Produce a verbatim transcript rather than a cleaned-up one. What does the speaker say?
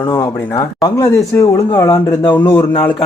அப்படின்னா, பங்களாதேஷ் ஒழுங்கா விளாண்டு இருந்தா இன்னும் ஒரு நாலு.